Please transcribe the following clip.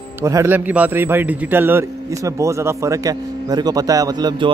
और हेडलैम्प की बात रही भाई डिजिटल और इसमें बहुत ज़्यादा फ़र्क है, मेरे को पता है। मतलब जो